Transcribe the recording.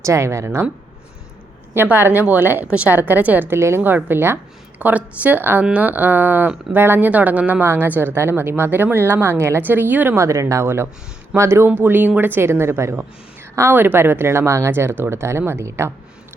ആയി വരണം. ഞാൻ പറഞ്ഞ പോലെ ഇപ്പോൾ ശർക്കര ചേർത്തില്ലെങ്കിലും കുഴപ്പമില്ല, കുറച്ച് അന്ന് വിളഞ്ഞ് തുടങ്ങുന്ന മാങ്ങ ചേർത്താലും മതി. മധുരമുള്ള മാങ്ങയല്ല, ചെറിയൊരു മധുരം ഉണ്ടാവുമല്ലോ, മധുരവും പുളിയും കൂടെ ചേരുന്നൊരു പരുവം, ആ ഒരു പരുവത്തിലുള്ള മാങ്ങ ചേർത്ത് കൊടുത്താലും മതി കേട്ടോ.